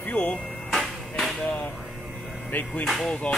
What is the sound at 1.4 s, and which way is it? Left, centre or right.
Speech, left.